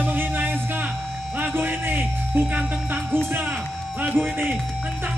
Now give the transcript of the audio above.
Menghina SK. Lagu ini bukan tentang kuda. Lagu ini tentang